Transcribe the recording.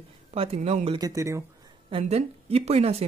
பார்த்தீங்கன்னா உங்களுக்கே தெரியும். அண்ட் then இப்போ என்ன செய்யணும்?